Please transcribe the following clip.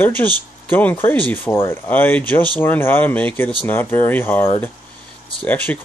They're just going crazy for it. I just learned how to make it. It's not very hard. It's actually